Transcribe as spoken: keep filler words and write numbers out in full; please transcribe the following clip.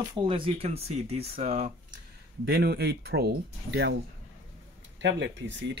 Of all, as you can see, this uh, Venue eight Pro Dell tablet P C.